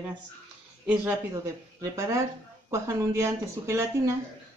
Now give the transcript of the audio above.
Es rápido de preparar, cuajan un día antes su gelatina.